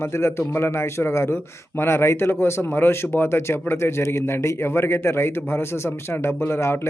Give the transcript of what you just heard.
మంత్రిగా తుమ్మల నాగేశ్వర గారు మన రైతుల కోసం మరో శుభవార్త చెప్పడం జరిగిందండి. ఎవరికైతే రైతు భరోసా సంబంధించిన డబ్బులు రావట్లేదు.